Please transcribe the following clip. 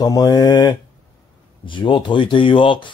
たまえ。字を解いて曰く。